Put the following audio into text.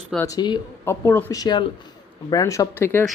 আছি অপ্পোর official brand shop থেকে।